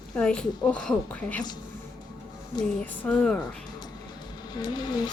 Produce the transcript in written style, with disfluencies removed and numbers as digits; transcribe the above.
อะไรคือ โอ้โหครับ เลเซอร์ เล